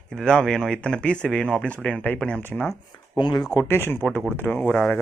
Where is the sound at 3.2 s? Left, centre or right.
Left.